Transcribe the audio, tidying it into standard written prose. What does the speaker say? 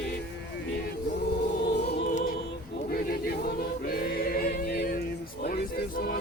Біду, у вигляді голубині, сповістив слова.